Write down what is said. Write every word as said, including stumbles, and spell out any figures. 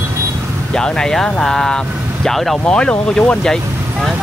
Chợ này á là chợ đầu mối luôn á cô chú anh chị.